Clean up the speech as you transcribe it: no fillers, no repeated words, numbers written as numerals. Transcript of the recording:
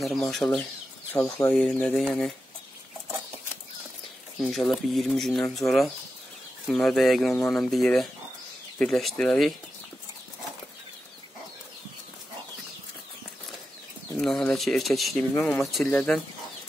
Maşallah sağlıqları yerindədir. Yəni inşallah bir 20 gündən sonra bunları da yəqin onlarla bir yerə birləşdirərik. Bundan hələ ki erkək dişli bilməm, amma çillərdən.